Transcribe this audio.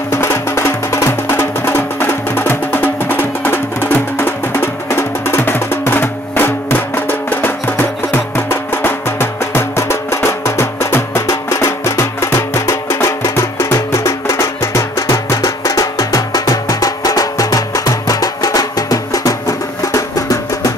(no speech)